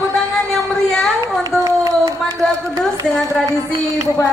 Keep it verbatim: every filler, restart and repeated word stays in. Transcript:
Tepuk tangan yang meriah untuk Mandua Kudus dengan tradisi.